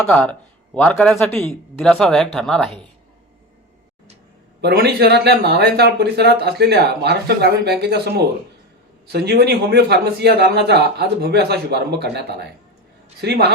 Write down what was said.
आकार वारकऱ्यांसाठी दिलासादायक ठरणार आहे. परभणी शहरातल्या नारायणचाळ परिसरात असलेल्या महाराष्ट्र ग्रामीण बँकेच्या समोर संजीवनी होमिओ फार्मसी या दालनाचा आज भव्य असा शुभारंभ करण्यात आला आहे. श्री महा.